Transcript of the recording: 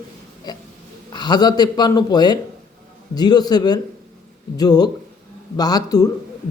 1053.07 যোগ 72।